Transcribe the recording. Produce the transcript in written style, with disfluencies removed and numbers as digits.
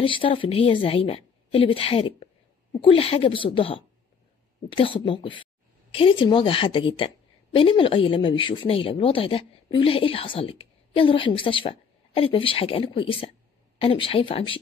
كانتش تعرف ان هي الزعيمة اللي بتحارب وكل حاجة بتصدها وبتاخد موقف. كانت المواجهة حادة جدا. بينما لؤي لما بيشوف نايلة بالوضع ده بيقول لها إيه اللي حصل لك؟ يلا روح المستشفى. قالت مفيش حاجة، أنا كويسة، أنا مش هينفع امشي.